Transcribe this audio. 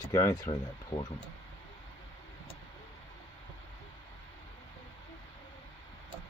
To go through that portal.